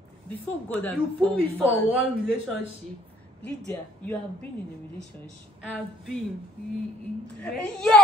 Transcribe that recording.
Before God and before You put me for man. one relationship. Lydia, you have been in a relationship. I've been. Yes.